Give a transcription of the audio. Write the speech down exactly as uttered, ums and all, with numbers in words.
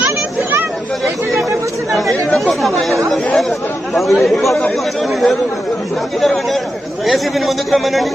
ఏసీబీని ముందుకు రమ్మనండి.